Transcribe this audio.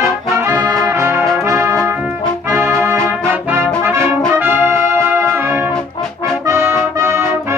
(no speech)